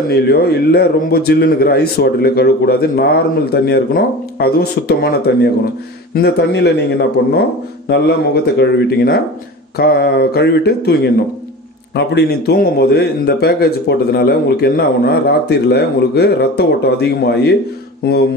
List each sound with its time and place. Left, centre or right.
0.1 s a man's voice: left